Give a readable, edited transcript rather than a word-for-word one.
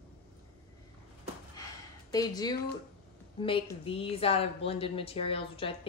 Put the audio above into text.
They do make these out of blended materials, which I